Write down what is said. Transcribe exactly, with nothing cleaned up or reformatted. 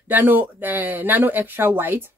Nano, uh, Nano Extra White.